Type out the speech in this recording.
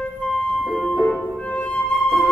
(no speech)